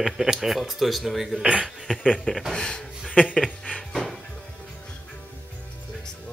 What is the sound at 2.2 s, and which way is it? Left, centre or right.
Speech, centre.